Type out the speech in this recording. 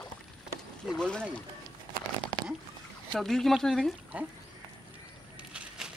কি বলবে নাকি? হ্যাঁ, চল দেখি কি মাছ হয়েছে দেখি। হ্যাঁ।